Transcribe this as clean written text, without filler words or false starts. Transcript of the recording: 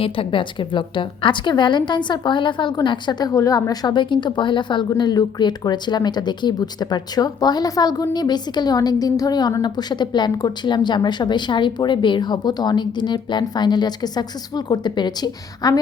থাকবে আজকের ব্লগটা। আজকে ভ্যালেন্টাইন্স আর পহেলা ফাল্গুন একসাথে হলেও আমরা সবাই কিন্তু পহেলা ফাল্গুনের লুক ক্রিয়েট করেছিলাম, এটা দেখেই বুঝতে পারছো। পহেলা ফাল্গুন নিয়ে বেসিক্যালি অনেক দিন ধরেই অনন্যাপুর সাথে প্ল্যান করছিলাম যে আমরা সবাই শাড়ি পরে বের হব। তো অনেক দিনের প্ল্যান ফাইনালি আজকে সাকসেসফুল করতে পেরেছি। আমি।